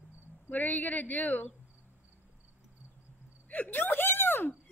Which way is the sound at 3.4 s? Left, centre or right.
Left.